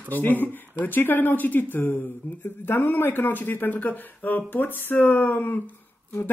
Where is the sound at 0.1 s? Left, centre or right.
Left.